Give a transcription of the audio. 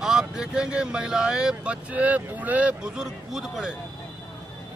आप देखेंगे महिलाएं, बच्चे, बूढ़े, बुजुर्ग कूद पड़े।